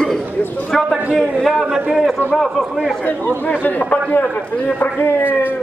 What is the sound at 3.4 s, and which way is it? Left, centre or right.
A man's voice, left.